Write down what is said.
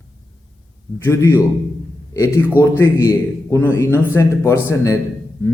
যদিও এটি করতে গিয়ে কোনো ইনোসেন্ট পার্সনের।